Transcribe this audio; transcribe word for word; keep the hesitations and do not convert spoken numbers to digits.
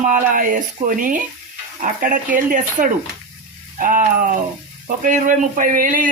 మాల వేసుకొని అక్కడికి వెళ్ళి తెస్తాడు. ఆ, ఒక ఇరవై ముప్పై వేలు.